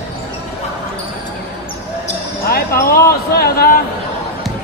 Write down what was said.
来，把握，射了他。